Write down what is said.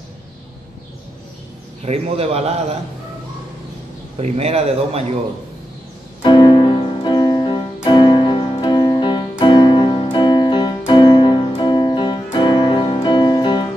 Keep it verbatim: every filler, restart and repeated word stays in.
Ritmo de balada, primera de do mayor.